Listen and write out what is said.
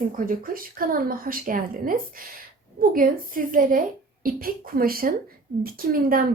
Kocakuş, kanalıma hoş geldiniz. Bugün sizlere ipek kumaşın dikiminden